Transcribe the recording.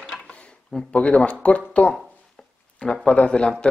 Un poquito más corto. Las patas delanteras.